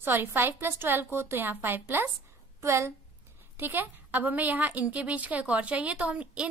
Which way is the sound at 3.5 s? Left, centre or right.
Right.